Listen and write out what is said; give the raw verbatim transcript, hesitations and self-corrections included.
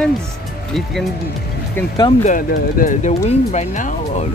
It can it can come the, the, the, the wind right now.